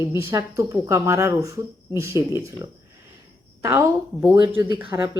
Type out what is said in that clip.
বিষাক্ত পোকা মারার ওষুধ মিশিয়ে দিয়েছিল। তাও বউয়ের যদি খারাপ।